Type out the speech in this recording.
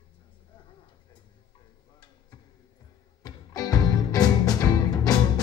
(no speech)